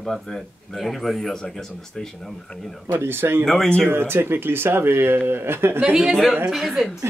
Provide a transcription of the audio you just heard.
About that than anybody else, I guess, on the station. You know. What are you saying? You're not Knowing you, huh? technically savvy? No, he isn't. He isn't.